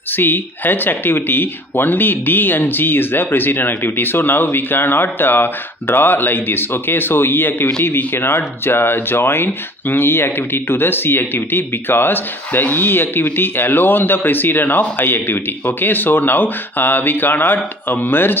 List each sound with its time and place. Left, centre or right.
0.1 s speech: left